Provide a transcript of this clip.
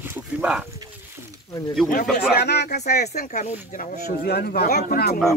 Ofi mu a, yɛhu nipa koraa. Kosua no ankasa yɛ sɛ nka no gyina hɔ. Kosua no baako koraa.